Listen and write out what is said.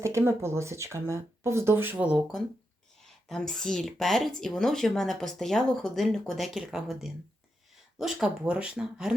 Такими полосочками повздовж волокон, там сіль, перець, і воно вже в мене постояло в холодильнику декілька годин. Ложка борошна, гарно.